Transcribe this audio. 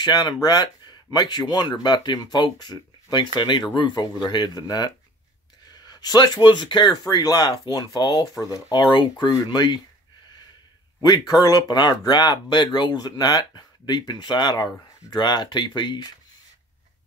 Shining bright, makes you wonder about them folks that thinks they need a roof over their heads at night. Such was the carefree life one fall for the RO crew and me. We'd curl up in our dry bedrolls at night, deep inside our dry teepees.